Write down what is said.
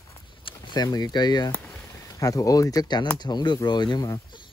Xem mấy cái cây hà thủ ô thì chắc chắn là sống được rồi, nhưng mà.